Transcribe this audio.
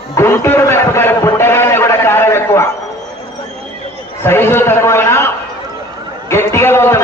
గుంటూరు మిరపకాయలు పుట్టగానే కూడా కారం ఎక్కువ, సైజు తక్కువైనా గట్టిగా.